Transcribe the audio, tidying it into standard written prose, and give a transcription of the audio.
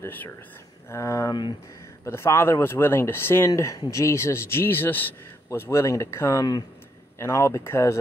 This earth. But the Father was willing to send Jesus. Jesus was willing to come, and all because